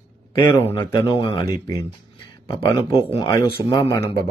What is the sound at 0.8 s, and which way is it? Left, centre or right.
Speech, centre.